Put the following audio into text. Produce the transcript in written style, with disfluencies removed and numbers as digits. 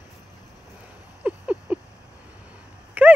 Good.